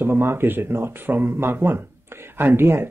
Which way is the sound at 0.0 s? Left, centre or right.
Right.